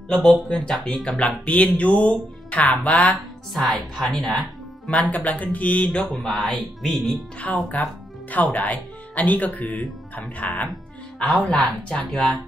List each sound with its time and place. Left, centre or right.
0.1 s speech: centre
3.5 s speech: centre
4.2 s music: centre
5.1 s speech: centre
6.0 s speech: centre
7.5 s speech: centre